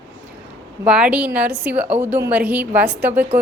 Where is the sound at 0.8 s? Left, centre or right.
Centre.